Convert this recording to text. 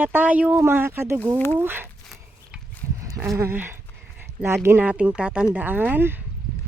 Na tayo, mga kadugo. Lagi nating tatandaan.